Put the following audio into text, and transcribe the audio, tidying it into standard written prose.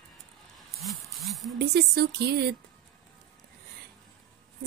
This is so cute.